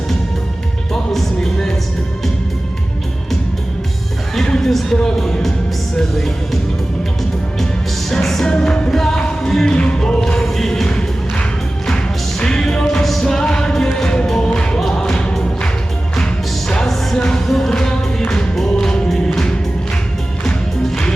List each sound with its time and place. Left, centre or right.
1.1 s music: centre
4.4 s a sound: centre
5.2 s music: centre
8.2 s music: centre
9.7 s music: centre
13.4 s music: centre